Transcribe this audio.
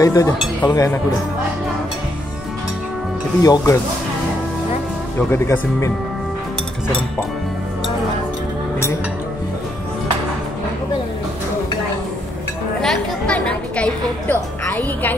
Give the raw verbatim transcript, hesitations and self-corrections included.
Itu aja. Kalau nggak enak udah. Itu yogurt. Yogurt dikasih mint, kasih rempah. Ini. Nak ke nak pakai foto air.